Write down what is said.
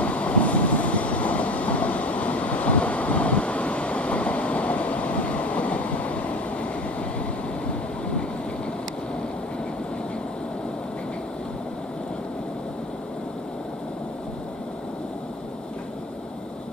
(no speech)